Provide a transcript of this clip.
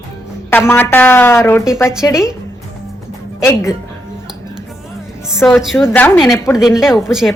టమాటా రోటీ పచ్చడి, egg. So చూద్దాం, నేను ఎప్పుడు తినలే ఉప్పు చేప.